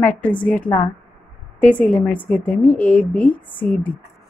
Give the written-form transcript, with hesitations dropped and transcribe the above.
Matrix घेतला, तेच elements घेते मी, A B C D.